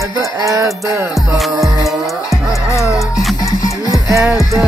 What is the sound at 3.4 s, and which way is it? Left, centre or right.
Music, left.